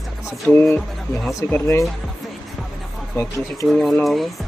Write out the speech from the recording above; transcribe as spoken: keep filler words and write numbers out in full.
Setting यहाँ से कर रहे हैं तो फैक्ट्री सेटिंग में आना होगा।